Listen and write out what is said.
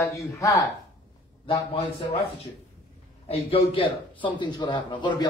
That you have that mindset or attitude. A go-getter. Something's got to happen. I've got to be